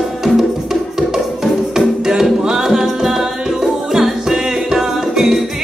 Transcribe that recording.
De almohada la luna llena mi.